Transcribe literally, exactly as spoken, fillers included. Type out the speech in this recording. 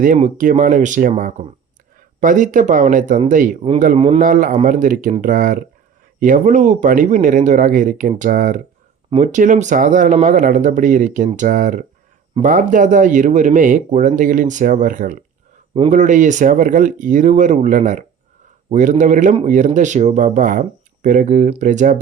முக்கியமான விஷயமாகும். பதித்த பாவனை தந்தை உங்கள் முன்னால் அமர்ந்திருக்கின்றார். எவ்வளவு பணிவு நிறைந்தவராக இருக்கின்றார். முற்றிலும் சாதாரணமாக நடந்தபடி இருக்கின்றார். பாப்தாதா இருவருமே குழந்தைகளின் சேவர்கள். உங்களுடைய சேவர்கள் இருவர் உள்ளனர். உயர்ந்தவரிலும் உயர்ந்த சிவபாபா, பிறகு பிரஜா.